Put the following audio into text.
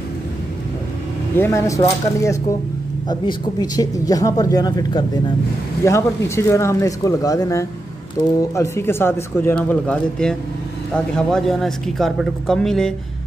ये मैंने सुराख कर लिया इसको। अभी इसको पीछे यहाँ पर जो है ना फिट कर देना है। यहाँ पर पीछे जो है ना हमने इसको लगा देना है। तो अल्फ़ी के साथ इसको जो है ना वो लगा देते हैं ताकि हवा जो है ना इसकी कारपेटर को कम मिले।